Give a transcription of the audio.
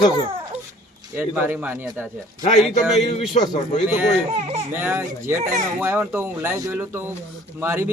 એ જ મારી માન્યતા છે. હા, એ તમે એ વિશ્વાસ રાખો, એ તો કોઈ મેં જે ટાઈમે હું આવ્યો ને તો હું લાઈવ જોયેલું તો મારી બી.